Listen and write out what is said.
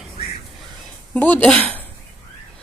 Буде.